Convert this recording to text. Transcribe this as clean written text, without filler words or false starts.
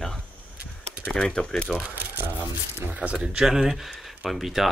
Praticamente ho preso una casa del genere, ho invitato.